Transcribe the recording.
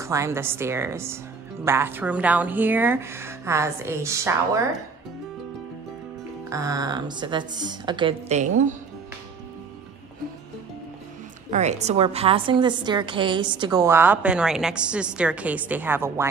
Climb the stairs. Bathroom down here has a shower. So that's a good thing. All right, so we're passing the staircase to go up, and right next to the staircase, they have a